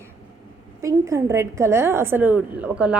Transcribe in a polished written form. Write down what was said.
Pink and red colour అసలు ఒక.